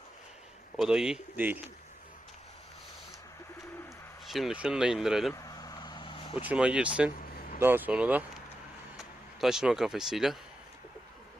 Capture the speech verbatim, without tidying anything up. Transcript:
O da iyi değil. Şimdi şunu da indirelim. Uçuma girsin. Daha sonra da taşıma kafesiyle.